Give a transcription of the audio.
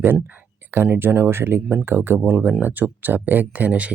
একা নির্জনে বসে লিখবেন, কাউকে বলবেন না, চুপচাপ এক ধ্যানে সেই।